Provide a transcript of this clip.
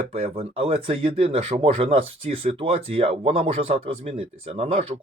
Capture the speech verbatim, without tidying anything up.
Певен, але це єдине, що може нас в цій ситуації, вона може завтра змінитися на нашу.